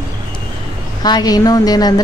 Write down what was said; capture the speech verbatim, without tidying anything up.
ಹಾಗೆ ಇನ್ನೂ ಒಂದು ಏನಂದರೆ.